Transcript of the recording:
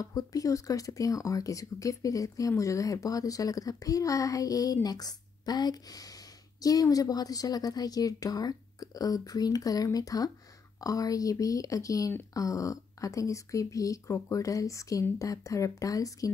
आप खुद भी यूज़ कर सकते हैं और किसी को गिफ्ट भी दे सकते हैं। मुझे तो है बहुत अच्छा लगा था। फिर आया है ये नेक्स्ट बैग, ये भी मुझे बहुत अच्छा लगा था। ये dark green colour में था और ये भी again I think इसकी भी crocodile skin type था, रेप्टाइल स्किन।